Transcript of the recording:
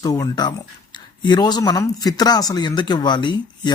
ఉంటాము. ఈరోజు మనం ఫిత్రా అసలు ఎందుకు ఇవ్వాలి,